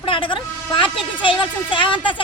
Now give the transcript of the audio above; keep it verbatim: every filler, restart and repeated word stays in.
అడగరు. పార్టీకి చేయవలసిన సేవ అంతా.